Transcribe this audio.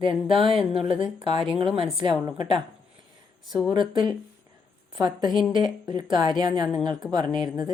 ഇതെന്താ എന്നുള്ളത് കാര്യങ്ങൾ മനസ്സിലാവുള്ളൂ കേട്ടോ. സൂറത്തുൽ ഫത്ഹിന്റെ ഒരു കാര്യമാണ് ഞാൻ നിങ്ങൾക്ക് പറഞ്ഞു തരുന്നത്.